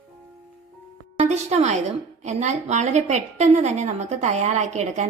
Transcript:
സ്വാദിഷ്ടമായതും എന്നാൽ വളരെ പെട്ടെന്ന് തന്നെ നമുക്ക് തയ്യാറാക്കിയെടുക്കാൻ